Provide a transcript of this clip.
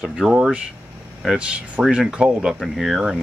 Of drawers. It's freezing cold up in here, and